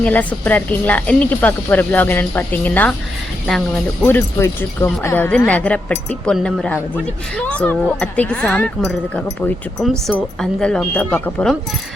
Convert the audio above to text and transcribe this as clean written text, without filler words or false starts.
எல்லாம் சூப்பராக இருக்கீங்களா? இன்றைக்கி பார்க்க போகிற பிளாக் என்னென்னு பார்த்தீங்கன்னா, நாங்கள் வந்து ஊருக்கு போயிட்டுருக்கோம். அதாவது நகரப்பட்டி பொன்னமராவதி. ஸோ அத்தைக்கு சாமி கும்பிட்றதுக்காக போயிட்டுருக்கோம். ஸோ அந்த விளாக் தான் பார்க்க போகிறோம்.